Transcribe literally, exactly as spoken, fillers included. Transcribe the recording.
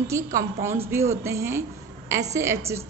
के कंपाउंड्स भी होते हैं। ऐसे एसिड्स।